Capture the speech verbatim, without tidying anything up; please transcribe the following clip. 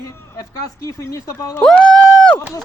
Ф К «Скіфи», місто Павлоград.